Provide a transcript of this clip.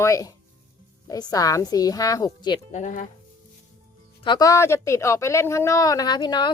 อย ได้3 4 5 6 7แล้วนะคะ เขาก็จะติดออกไปเล่นข้างนอกนะคะ พี่น้อง